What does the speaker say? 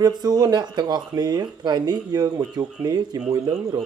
រាបសួរអ្នកទាំងអស់គ្នាថ្ងៃនេះយើងមកជួបគ្នាជាមួយនឹង។